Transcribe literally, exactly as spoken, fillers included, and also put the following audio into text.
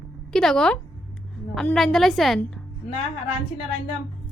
কি গো, আপনি রান্দা লাইছেন? না, রাঁধছি না, রান্দাম।